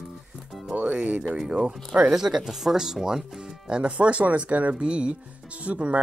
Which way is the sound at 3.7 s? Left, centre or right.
Right.